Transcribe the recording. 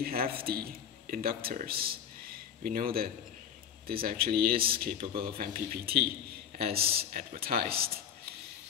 Have the inductors. We know that this actually is capable of MPPT as advertised.